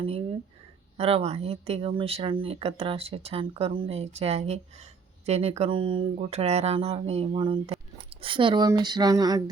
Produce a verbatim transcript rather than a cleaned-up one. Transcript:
आणि रवा हे तिघं मिश्रण एकत्र असे छान करून घ्यायचे आहे, जेणेकरून गुठळ्या राहणार नाही म्हणून त्या सर्व मिश्रण अगदी.